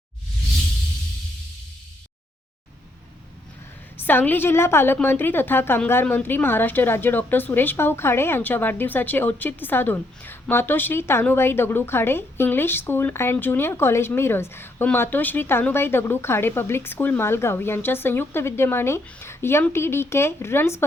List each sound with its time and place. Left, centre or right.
3.9 s a woman's voice: left